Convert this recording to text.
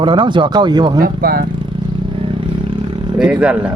แล้วน้องสิออกเก้าอีกบ่ฮะ จับปลา เรียกกันล่ะ